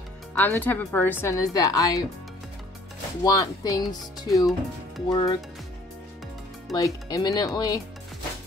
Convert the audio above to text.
I'm the type of person is that I want things to work like imminently.